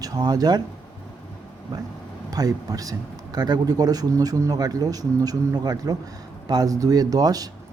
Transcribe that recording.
6000 by 5%। কাটাকুটি করো, শূন্য শূন্য কাটলো, শূন্য শূন্য কাটলো, 5 দুয়ে 10।